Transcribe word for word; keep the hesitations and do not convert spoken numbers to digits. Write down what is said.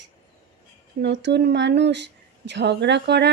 নতুন মানুষ ঝগড়া করার।